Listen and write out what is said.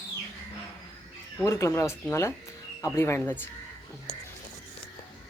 ஊருக்கு கிளம்புற அவசரத்தினால அப்படியே வாங்கிட்டு வந்தாச்சு.